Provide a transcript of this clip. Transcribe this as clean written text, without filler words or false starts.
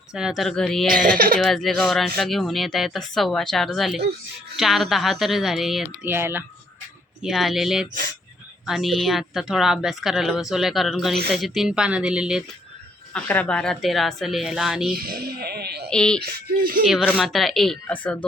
चला तर घरी यायला किती वाजले? गौरांशला घेऊन येता येता 4:15 झाले, 4:10 तरी झाले यायला. या आलेले आहेत आणि आत्ता थोडा अभ्यास करायला बसवला आहे, कारण गणिताची 3 पानं दिलेली आहेत, 11, 12, 13 असं लिहायला आणि एवर मात्रा ए असं.